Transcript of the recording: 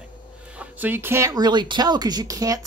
So you can't really tell because you can't